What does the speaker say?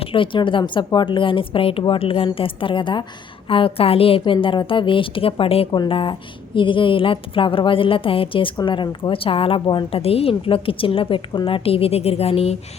వచ్చినప్పుడు Thums Up bottle కానీ Sprite bottle కానీ తెస్తారు కదా, అవి ఖాళీ అయిపోయిన తర్వాత వేస్ట్గా పడేయకుండా ఇదిగో ఇలా ఫ్లవర్ వాజుల్లా తయారు చేసుకున్నారనుకో చాలా బాగుంటుంది. ఇంట్లో కిచెన్లో పెట్టుకున్న టీవీ దగ్గర కానీ.